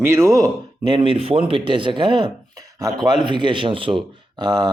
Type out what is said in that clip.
మీరు ఫోన్ పెట్టేశాక ఆ క్వాలిఫికేషన్స్.